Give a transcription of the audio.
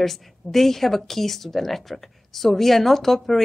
They have a keys to the network. So we are not operating.